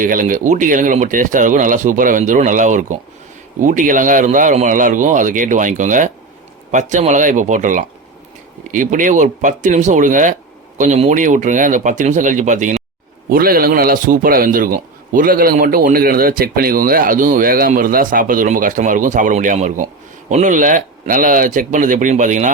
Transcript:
கிழங்கு, ஊட்டி கிழங்கு ரொம்ப டேஸ்ட்டாக இருக்கும், நல்லா சூப்பராக வெந்துடும், நல்லாவும் இருக்கும். ஊட்டி கிழங்காக இருந்தால் ரொம்ப நல்லாயிருக்கும், அதை கேட்டு வாங்கிக்கோங்க. பச்சை மிளகாய் இப்போ போட்டுடலாம். இப்படியே ஒரு 10 நிமிஷம் விடுங்க, கொஞ்சம் மூடியே விட்ருங்க. அந்த 10 நிமிஷம் கழித்து பார்த்தீங்கன்னா உருளைக்கிழங்கு நல்லா சூப்பராக வெந்திருக்கும். உருளைக்கிழங்கு மட்டும் 1க்கு 2 தடவை செக் பண்ணிக்கோங்க. அதுவும் வேகாமல் இருந்தால் சாப்பிட்றதுக்கு ரொம்ப கஷ்டமாக இருக்கும், சாப்பிட முடியாமல் இருக்கும். ஒன்றும் இல்லை, நல்லா செக் பண்ணுறது எப்படின்னு பார்த்தீங்கன்னா.